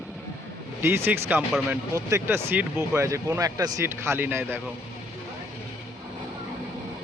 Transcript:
D6 compartment, প্রত্যেকটা seat book হয়ে আছে, কোনো একটা সিট খালি নাই দেখো।